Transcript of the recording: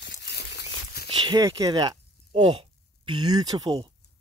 Check it out. Oh, beautiful.